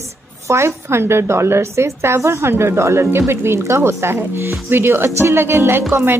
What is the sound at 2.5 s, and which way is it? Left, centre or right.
A woman's voice, right.